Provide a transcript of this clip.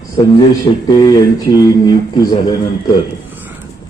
संजय शेट्टे यांची नियुक्ती झाल्यानंतर.